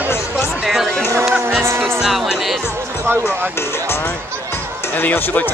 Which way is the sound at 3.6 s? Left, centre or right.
Left.